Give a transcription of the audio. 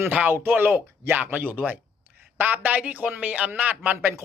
เทาทั่วโลกอยากมาอยู่ด้วย ตราบใดที่คนมีอำนาจมันเป็น